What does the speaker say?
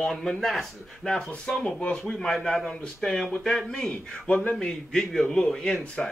On Manasseh. Now, for some of us, we might not understand what that means. But let me give you a little insight.